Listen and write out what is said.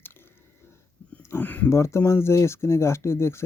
বর্তমান যে স্ক্রিনে গাছটি দেখছেন।